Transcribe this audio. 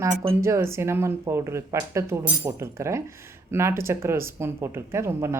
நான் கொஞ்சம் cinnamon powder பட்டைத்தூளும் போட்டிருக்கிறேன். நாட்டு சக்கரை ஒரு ஸ்பூன் போட்டிருக்கேன். ரொம்ப.